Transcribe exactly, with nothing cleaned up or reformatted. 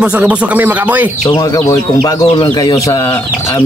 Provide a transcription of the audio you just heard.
Busog-busog kami mga kaboy. So mga kaboy, kung bago lang kayo sa